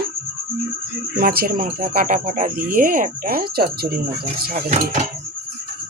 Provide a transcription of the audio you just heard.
মাছের মাথা কাটা ফাটা দিয়ে একটা চচ্চড়ির মতন শাক দিয়ে।